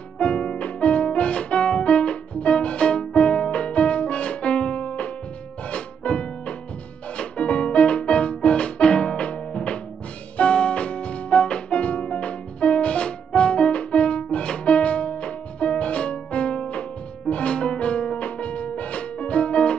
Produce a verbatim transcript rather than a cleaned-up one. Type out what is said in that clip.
(no speech)